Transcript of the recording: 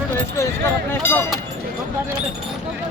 వేసుకో వేసుకో.